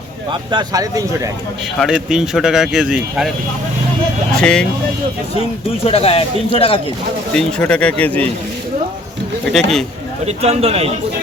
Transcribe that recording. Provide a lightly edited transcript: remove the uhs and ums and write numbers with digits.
পাবদা 350 টাকা। 350 টাকা কেজি। 350। শিং? শিং 200 টাকা, 300 টাকা কেজি। 300 টাকা কেজি। এটা কি? ওটি চন্দনা ইলিশ।